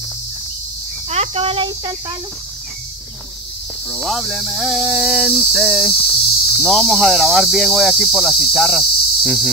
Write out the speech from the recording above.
Ah, cabal, ahí está el palo. Probablemente no vamos a grabar bien hoy aquí por las chicharras.